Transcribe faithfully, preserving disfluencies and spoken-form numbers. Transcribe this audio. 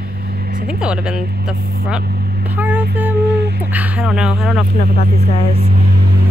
So I think that would have been the front part of them. I don't know. I don't know enough about these guys.